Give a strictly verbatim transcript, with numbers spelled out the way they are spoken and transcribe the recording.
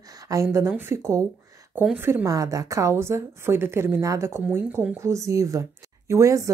Ainda não ficou confirmada a causa, foi determinada como inconclusiva e o exame.